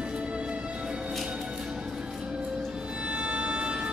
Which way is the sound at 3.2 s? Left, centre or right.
Right.